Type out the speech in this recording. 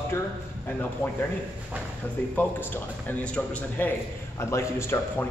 And they'll point their knee because they focused on it. And the instructor said, hey, I'd like you to start pointing.